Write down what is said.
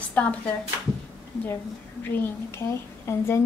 Stop the ring, okay? And then.